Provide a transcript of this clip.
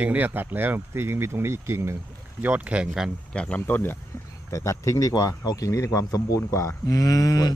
กิ่งเนี่ยตัดแล้วที่ยังมีตรงนี้อีกกิ่งหนึ่งยอดแข่งกันจากลำต้นเนี่ย แต่ตัดทิ้งดีกว่าเอากิ่งนี้ดีความสมบูรณ์กว่า อืม